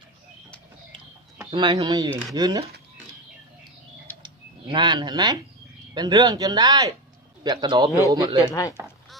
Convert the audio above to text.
ทำไมยืนยืนนะ นานเห็นไหม เป็นเรื่องจนได้ เปียกกระโดดผิวหมดเลย ให้